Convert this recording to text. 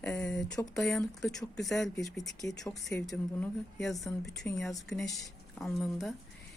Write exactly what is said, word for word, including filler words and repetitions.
Ee, çok dayanıklı, çok güzel bir bitki. Çok sevdim bunu. Yazın, bütün yaz güneş alnında.